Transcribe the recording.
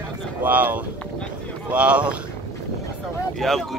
Wow. Wow. You have good.